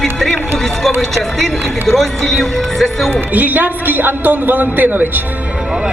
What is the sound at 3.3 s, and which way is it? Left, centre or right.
A man's voice, right.